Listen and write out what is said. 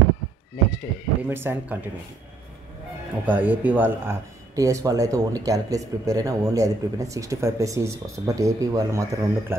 Next limits and continuity. ఒక AP వాళ్ళు, TS వాళ్ళు అయితే only calculus prepare అయినా, ఓన్లీ అది ప్రిపేర్ అయినా 65+ ఈజీ వస్తుంది. బట్ ఏపీ వాళ్ళు మాత్రం రెండు.